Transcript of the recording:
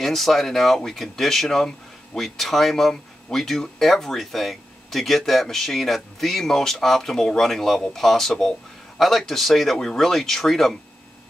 Inside and out. We condition them, we time them, we do everything to get that machine at the most optimal running level possible. I like to say that we really treat them.